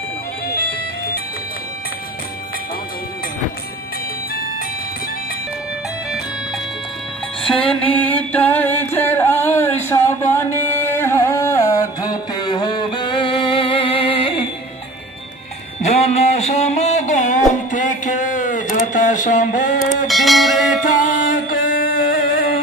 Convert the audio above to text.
Sanitiser আর সাবানে হাত ধুতে হবে। জনসমাগম থেকে যথাসম্ভব দূরে থাকো।